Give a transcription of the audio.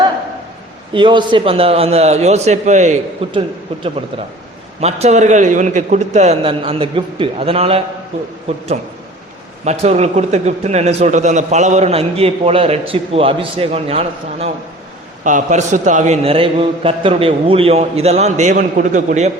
யோசேப் அந்த அந்த யோசேப்பை குற்றப்படுத்துகிறார். மற்றவர்கள் இவனுக்கு கொடுத்த அந்த அந்த கிஃப்ட்டு, அதனால் குற்றம். மற்றவர்கள் கொடுத்த கிஃப்ட்டுன்னு என்ன சொல்கிறது? அந்த பலவரும் அங்கியை போல ரட்சிப்பு, அபிஷேகம், ஞானஸ்நானம், பரிசுத்த ஆவியின் நிறைவு, கர்த்தருடைய ஊழியம், இதெல்லாம் தேவன் கொடுக்கக்கூடிய.